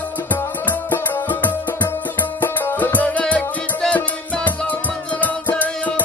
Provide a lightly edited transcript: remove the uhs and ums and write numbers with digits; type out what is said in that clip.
رڑے کیتے نی محلاں مندراں دے۔